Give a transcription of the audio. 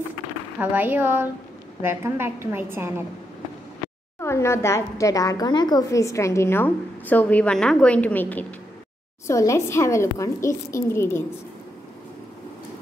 How are you all? Welcome back to my channel. You all know that the Dalgona coffee is trendy now, so we were not going to make it. So let's have a look on its ingredients.